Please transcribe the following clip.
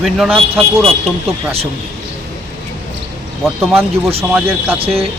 রবীন্দ্রনাথ ঠাকুর অত্যন্ত প্রাসঙ্গিক। বর্তমান যুব সমাজের কাছে।